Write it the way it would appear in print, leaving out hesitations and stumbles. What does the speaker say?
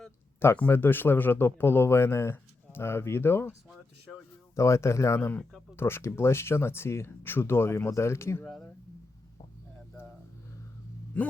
Так, ми дійшли вже до половини відео. Давайте глянемо трошки ближче на ці чудові модельки. Ну,